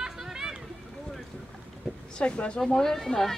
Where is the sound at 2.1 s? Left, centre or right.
Left.